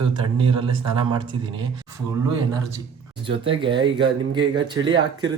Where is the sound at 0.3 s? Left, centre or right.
Centre.